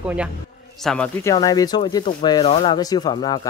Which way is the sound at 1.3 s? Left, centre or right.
Centre.